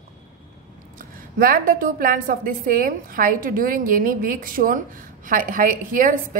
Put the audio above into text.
Were the two plants of the same height during any week shown here?